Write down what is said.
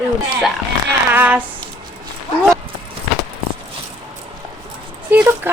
সাবাস। এই তো।